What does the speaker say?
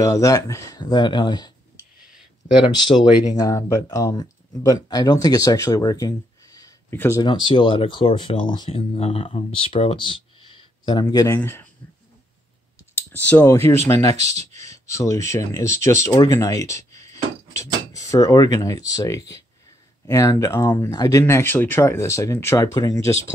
That I'm still waiting on, but I don't think it's actually working because I don't see a lot of chlorophyll in the sprouts that I'm getting. So here's my next solution, is just Orgonite for Orgonite's sake. And I didn't actually try this. I didn't try putting just